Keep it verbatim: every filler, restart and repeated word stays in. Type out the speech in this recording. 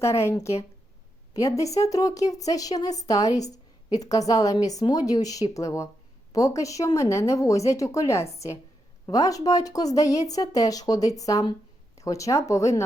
Старенькі. П'ятдесят років – це ще не старість, відказала міс Моді ущіпливо. Поки що мене не возять у колясці. Ваш батько, здається, теж ходить сам. Хоча повинна.